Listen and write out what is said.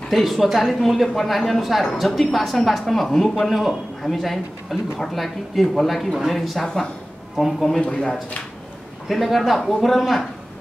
त्यही स्वचालित मूल्य प्रणाली अनुसार जति पासन वास्तवमा हुनुपर्ने हो, हामी चाहिँ अलिक घट्ला कि केही होला कि भनेर हिसाबमा कम कमै भइरहेछ। त्यसले गर्दा ओभरअलमा।